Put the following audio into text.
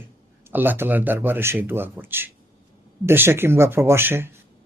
আল্লাহ তাআলার দরবারে সেই দোয়া করছি। দেশে কিংবা প্রবাসে।